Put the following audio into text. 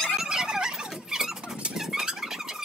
(no speech)